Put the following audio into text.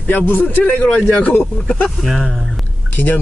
야, 무슨 트랙으로 왔냐고. 야. 기념.